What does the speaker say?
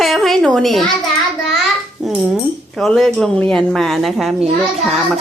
ใครเอาให้หนูนี่ เขาเลิกโรงเรียนมานะคะ มีลูกค้ามา